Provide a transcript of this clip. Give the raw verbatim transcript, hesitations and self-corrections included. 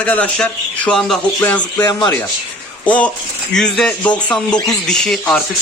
Arkadaşlar şu anda hoplayan zıplayan var ya, o yüzde doksan dokuz dişi artık.